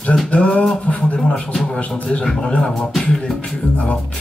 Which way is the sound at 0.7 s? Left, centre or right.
Left.